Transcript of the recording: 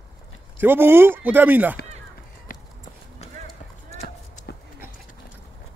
C'est bon pour vous? On termine là.